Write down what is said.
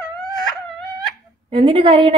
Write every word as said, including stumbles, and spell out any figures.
എന്തിനു കരയണേ?